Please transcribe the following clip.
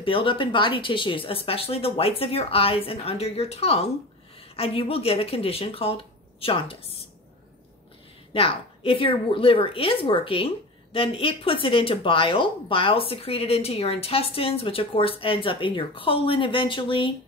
Build up in body tissues, especially the whites of your eyes and under your tongue, and you will get a condition called jaundice. Now, if your liver is working, then it puts it into bile. Bile secreted into your intestines, which of course ends up in your colon eventually.